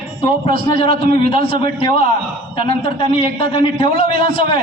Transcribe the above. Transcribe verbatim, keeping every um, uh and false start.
तो प्रश्न जरा तुम्ही विधानसभेत ठेवा. त्यानंतर त्यांनी एकदा त्यांनी ठेवलं विधानसभेत.